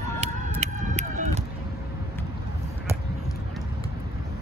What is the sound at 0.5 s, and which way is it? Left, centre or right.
Run, right.